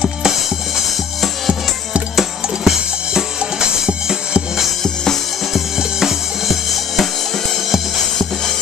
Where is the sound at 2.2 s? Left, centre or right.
Centre.